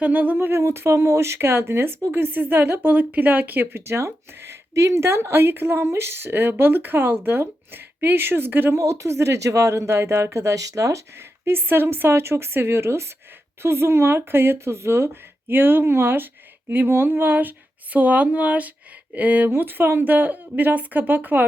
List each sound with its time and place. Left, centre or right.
0.0 s a woman's voice: right
0.3 s speech: right
8.7 s a woman's voice: right